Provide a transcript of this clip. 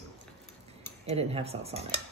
It didn't have sauce on it.